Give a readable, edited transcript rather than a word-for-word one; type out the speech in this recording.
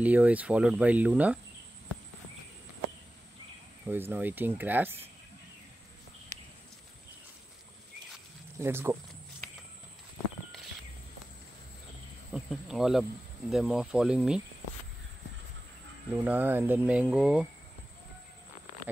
Leo is followed by Luna, who is now eating grass. Let's go. All of them are following me. Luna and then Mango.